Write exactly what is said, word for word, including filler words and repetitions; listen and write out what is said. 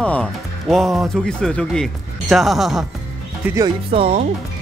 와, 저기 있어요, 저기. 자, 드디어 입성.